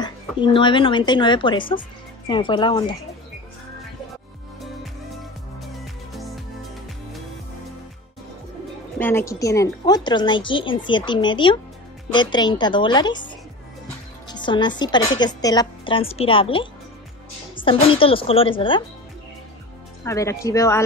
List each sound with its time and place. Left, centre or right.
0.0 s speech: centre
8.9 s a woman's voice: centre
14.2 s music: centre
14.8 s a woman's voice: centre
17.6 s a woman's voice: left
20.1 s a woman's voice: centre